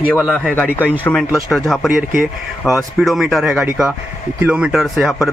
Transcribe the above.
ये वाला है गाड़ी का इंस्ट्रूमेंट क्लस्टर, जहाँ पर ये देखिए स्पीडोमीटर है गाड़ी का, किलोमीटर से यहाँ पर।